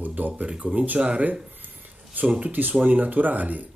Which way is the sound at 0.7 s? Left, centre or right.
Right.